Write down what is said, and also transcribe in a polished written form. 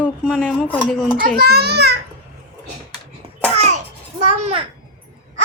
ఉప్మానేమో కొద్దిగా ఉంచేసింది.